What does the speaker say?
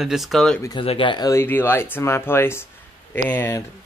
Discolored because I got LED lights in my place, and